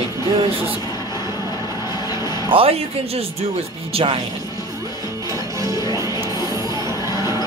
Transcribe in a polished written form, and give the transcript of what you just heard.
You can do is just... All you can just do is be giant.